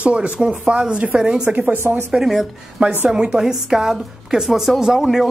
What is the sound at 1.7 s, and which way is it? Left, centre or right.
Speech, right.